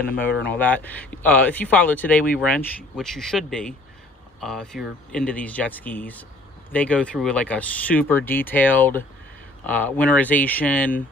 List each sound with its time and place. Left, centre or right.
0.0 s speech: left
0.5 s speech: centre